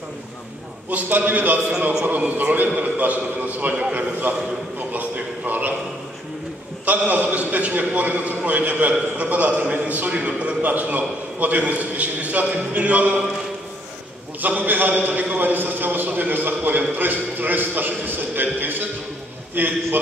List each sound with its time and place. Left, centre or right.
0.8 s a man's voice: right
6.9 s a man's voice: right
14.4 s a man's voice: right